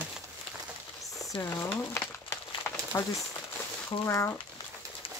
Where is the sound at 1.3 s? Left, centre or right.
Left.